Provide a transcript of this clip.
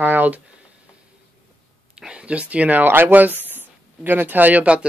Just, you know, I was gonna tell you about the